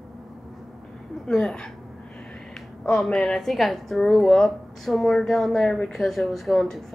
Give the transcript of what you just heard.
Yeah. Oh man, I think I threw up somewhere down there because it was going too fast.